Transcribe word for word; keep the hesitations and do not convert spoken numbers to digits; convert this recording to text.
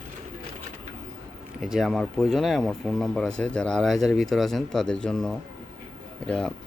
এই যে আমার প্রয়োজনে আমার ফোন নাম্বার আছে, যারা আড়াই হাজারের ভিতরে আছেন তাদের জন্য এটা।